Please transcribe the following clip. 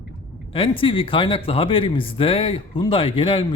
NTV kaynaklı haberimizde Hyundai Genel